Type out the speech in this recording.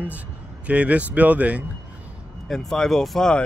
Okay, this building and 505.